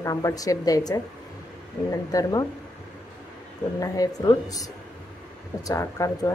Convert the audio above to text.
लांबट shape द्यायचा आहे. नंतर मग पुन्हा हे फ्रूट्स त्याचा आकार जो.